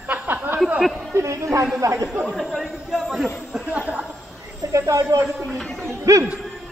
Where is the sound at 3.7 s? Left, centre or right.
Right.